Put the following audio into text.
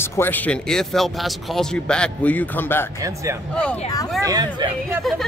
Question, if El Paso calls you back, will you come back? Hands down. Oh, yeah. Hands down.